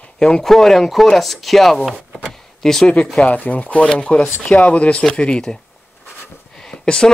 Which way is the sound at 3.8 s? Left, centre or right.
Centre.